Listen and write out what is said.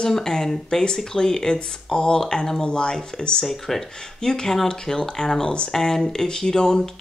And basically it's all animal life is sacred. You cannot kill animals, and if you don't